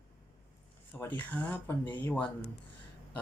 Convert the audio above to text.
สวัสดีครับ วันนี้วัน